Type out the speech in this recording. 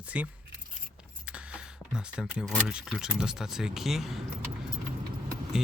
Następnie włożyć kluczyk do stacyjki.